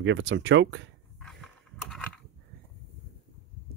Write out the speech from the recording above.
Give it some choke.